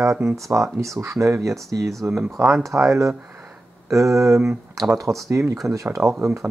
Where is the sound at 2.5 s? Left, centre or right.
Right.